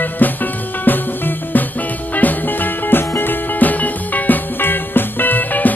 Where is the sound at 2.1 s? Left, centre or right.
Left.